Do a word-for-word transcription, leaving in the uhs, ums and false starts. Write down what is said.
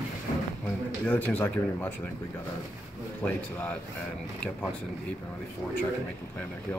When the other team's not giving you much, I think we gotta play to that and get pucks in deep and really forecheck and make them play on their heel.